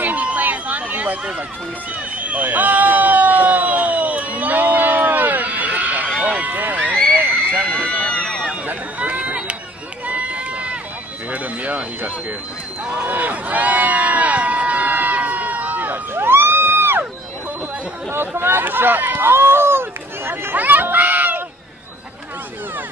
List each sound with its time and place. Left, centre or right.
0.0 s a sound: right
6.2 s run: right
7.2 s a sound: left
8.6 s run: right
11.3 s speech: right
13.0 s run: right
16.2 s music: right
18.1 s speech: right
20.5 s a sound: right